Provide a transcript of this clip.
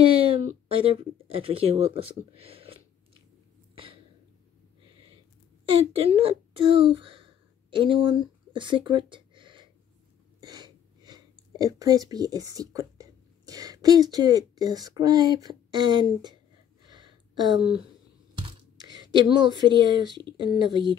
I don't actually hear what listen. And do not tell anyone a secret. It please be a secret. Please do subscribe and do more videos, another YouTube.